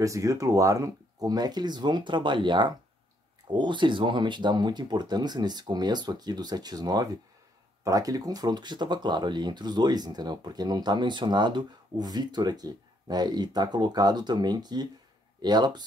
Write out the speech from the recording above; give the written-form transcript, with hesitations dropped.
Perseguida pelo Arno, como é que eles vão trabalhar, ou se eles vão realmente dar muita importância nesse começo aqui do 7x9 para aquele confronto que já estava claro ali entre os dois, entendeu? Porque não está mencionado o Victor aqui, né? E está colocado também que ela